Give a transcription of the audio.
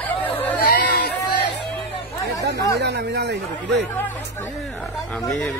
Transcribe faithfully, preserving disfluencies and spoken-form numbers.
একদম নামি যাওঁ নামি যাওঁ লাগিছে দেই। আমি।